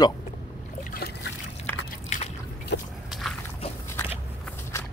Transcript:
Go.